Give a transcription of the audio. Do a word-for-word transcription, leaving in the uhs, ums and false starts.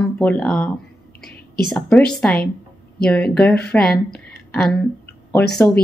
Uh, is a first time your girlfriend and also we.